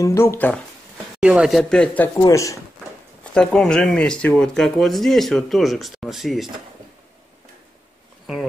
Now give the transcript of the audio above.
Индуктор. Делать опять такой же, в таком же месте, вот как вот здесь, вот тоже, кстати, у нас есть.